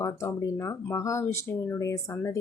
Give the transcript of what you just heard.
பார்த்தோம் அப்படின்னா மகாவிஷ்ணுவினுடைய சன்னதி.